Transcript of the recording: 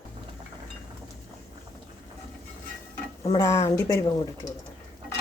നമ്മുടെ ആ അണ്ടിപ്പരിപ്പ് അങ്ങോട്ട് ഇട്ട് കൊടുക്കാം.